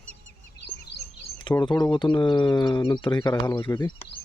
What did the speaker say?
थोडं थोडं ओतून नंतर हे करायचं, हलवायचं कधी.